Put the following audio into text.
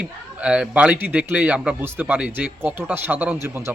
বাড়িটি দেখলেই আমরা বুঝতে পারি যে কতটা সাধারণ জীবনযাপন।